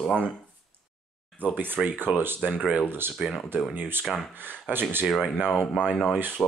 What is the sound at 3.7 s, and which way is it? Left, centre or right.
Speech, right.